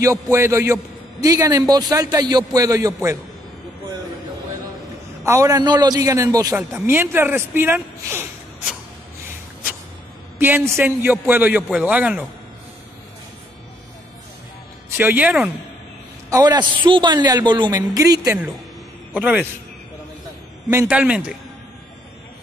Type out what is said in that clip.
Yo puedo, yo. Digan en voz alta, yo puedo, yo puedo. Yo puedo, yo puedo. Ahora no lo digan en voz alta. Mientras respiran, piensen, yo puedo, yo puedo. Háganlo. ¿Se oyeron? Ahora súbanle al volumen, grítenlo. Otra vez. Mentalmente.